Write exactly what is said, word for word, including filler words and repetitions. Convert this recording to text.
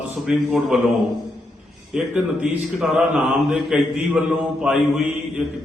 سپریم کورٹ ولوں اک نتیش کٹارا نام دے قیدی ولوں پائی ہوئی اک۔